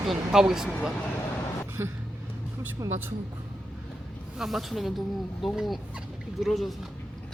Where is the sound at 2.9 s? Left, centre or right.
Right.